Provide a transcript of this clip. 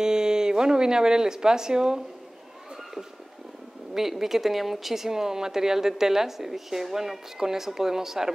Y bueno, vine a ver el espacio, vi que tenía muchísimo material de telas y dije, bueno, pues con eso podemos armar.